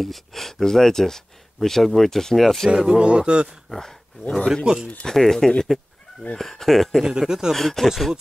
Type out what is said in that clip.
Знаете, вы сейчас будете смеяться. Я думал, это абрикос. Нет, так это абрикос, а вот.